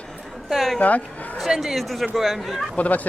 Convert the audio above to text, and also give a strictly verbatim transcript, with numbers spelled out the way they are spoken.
Tak. Tak? Wszędzie jest dużo gołębi. Podoba ci